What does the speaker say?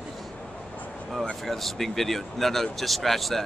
Oh, I forgot this is being videoed. No, just scratch that.